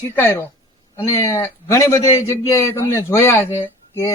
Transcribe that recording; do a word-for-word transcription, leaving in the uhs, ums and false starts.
સ્વીકાર્યો અને ઘણી બધી જગ્યાએ તમને જોયા છે કે.